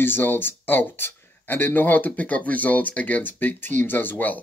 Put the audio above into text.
Results out. And they know how to pick up results against big teams as well.